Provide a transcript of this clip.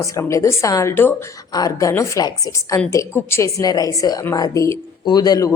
అవసరం లేదు. Salt, oregano, flax seeds అంతే. కుక్ చేసిన రైస్ మాది ఊదలు.